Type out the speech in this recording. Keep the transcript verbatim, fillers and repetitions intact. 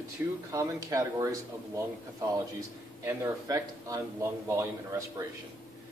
Two common categories of lung pathologies and their effect on lung volume and respiration.